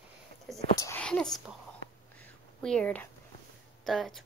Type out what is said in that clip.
There's a tennis ball. Weird. That's